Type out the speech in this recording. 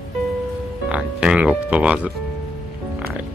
はい、天国飛ばず。はい。